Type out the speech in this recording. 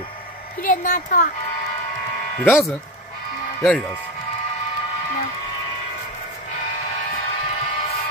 He did not talk. He doesn't? No. Yeah, he does. No.